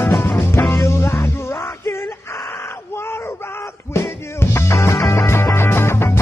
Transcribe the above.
Feel like rocking, I wanna rock with you.